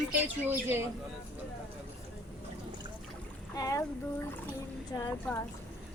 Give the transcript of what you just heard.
পেয়েছি ওই যে। 1 2 3 4 5।